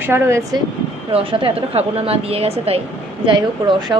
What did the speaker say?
রয়েছে, রসা তো এতটা খাবো না, মা দিয়ে গেছে তাই। যাই হোক, রসা।